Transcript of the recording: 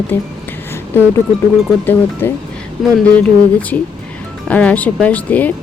তো টুকুর টুকুর করতে করতে মন্দিরে ঢুকে গেছি। আর আশেপাশ দিয়ে।